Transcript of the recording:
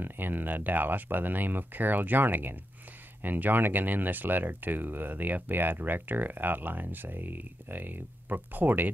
In Dallas by the name of Carol Jarnagin. And Jarnagin, in this letter to the FBI director, outlines a purported